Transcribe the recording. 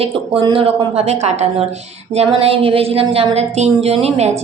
একটু অন্যরকমভাবে কাটানোর। যেমন আমি ভেবেছিলাম যে আমরা তিনজনই ম্যাচিং।